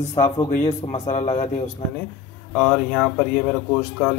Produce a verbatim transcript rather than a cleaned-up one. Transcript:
साफ़ हो गई है, इसको मसाला लगा दिया उसने। और यहाँ पर ये मेरा गोश्त का।